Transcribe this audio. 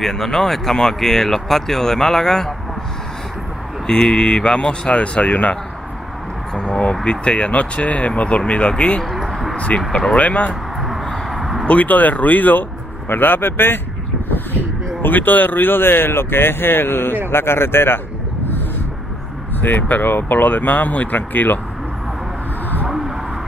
Viendo, ¿no? Estamos aquí en los patios de Málaga y vamos a desayunar. Como visteis anoche, hemos dormido aquí sin problema. Un poquito de ruido, ¿verdad, Pepe? Un poquito de ruido de lo que es la carretera. Sí, pero por lo demás muy tranquilo.